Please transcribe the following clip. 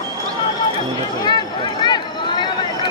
सुंदर।